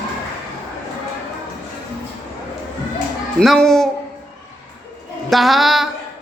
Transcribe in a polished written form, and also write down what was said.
9, 10.